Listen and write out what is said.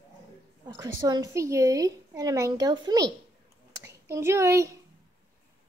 A croissant for you and a mango for me. Enjoy!